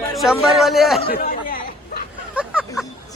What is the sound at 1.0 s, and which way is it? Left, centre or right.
Chatter, left.